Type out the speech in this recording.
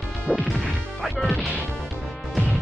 Tiger!